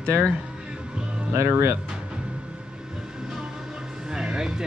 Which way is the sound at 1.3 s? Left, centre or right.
Right.